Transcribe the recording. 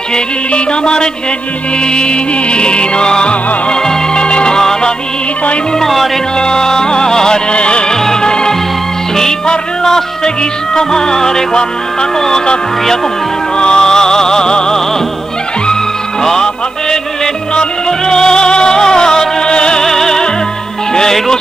Margellina, Margellina, calamita 'e marenare, si parlasse chisto mare quanta cosa avria cuntà. Scapatelle 'nnammurate, cielo.